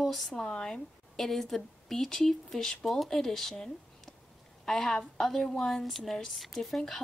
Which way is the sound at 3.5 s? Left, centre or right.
Centre.